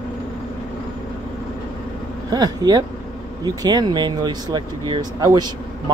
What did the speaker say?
Huh, yep. You can manually select your gears. I wish